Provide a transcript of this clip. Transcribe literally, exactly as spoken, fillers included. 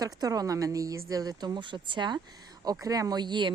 Тракторонами не їздили, тому що ця окремо є.